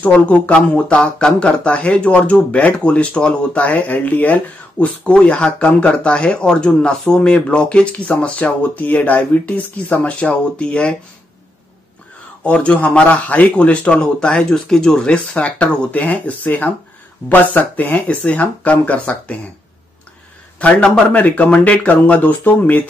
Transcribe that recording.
को कम करता है, जो बैड कोलेस्ट्रॉल होता है LDL उसको यह कम करता है। और जो नसों में ब्लॉकेज की समस्या होती है, डायबिटीज की समस्या होती है, और जो हमारा हाई कोलेस्ट्रॉल होता है, जो उसके जो रिस्क फैक्टर होते हैं, इससे हम बच सकते हैं, इससे हम कम कर सकते हैं। थर्ड नंबर में रिकमेंडेड करूंगा दोस्तों मेथी।